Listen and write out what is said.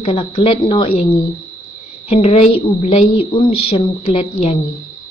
ka la klet noh ïa ngi, hynrei U Blei um shym klet ïa ngi.